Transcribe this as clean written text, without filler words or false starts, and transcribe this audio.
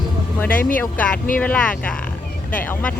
เมื่อได้มีโอกาสมีเวลากะได้ออกมา